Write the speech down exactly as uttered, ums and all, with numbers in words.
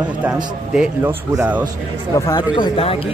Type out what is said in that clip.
Stands de los jurados. Los fanáticos están aquí.